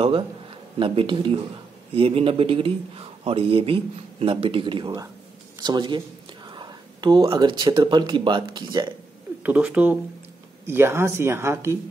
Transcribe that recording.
होगा? 90 डिग्री होगा। ये भी 90 डिग्री और ये भी 90 डिग्री होगा। समझ गए? तो अगर क्षेत्रफल की बात की जाए तो दोस्तों यहाँ से यहाँ की।